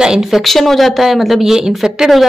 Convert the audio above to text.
Infection हो जाता है, मतलब ये इन्फेक्टेड हो जाता।